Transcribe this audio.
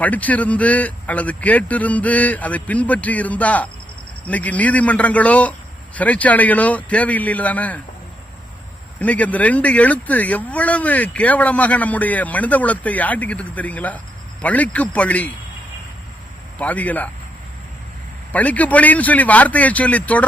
படிச்சிருந்து அல்லது கேட்டிருந்து அதை பின்பற்றி இருந்தா இன்னைக்கு நீதிமன்றங்களோ சிறைச்சாலைகளோ தேவையில்லை தானே. இன்னைக்கு அந்த ரெண்டு எழுத்து எவ்வளவு கேவலமாக நம்முடைய மனித குலத்தை ஆட்டிக்கிட்டு இருக்கு தெரியுங்களா? பழிக்கு பழி, பாவிகளா, பழிக்கு பழின்னு சொல்லி வார்த்தையை சொல்லி தொடர்.